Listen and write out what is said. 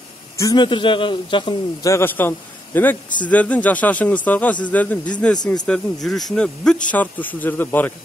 100 метр жакын жайгашкан. Демек, сиздердин жашашыңыздарга, сиздердин бизнесиңиздердин жүрүшүнө бүт шарт ушул жерде бар экен.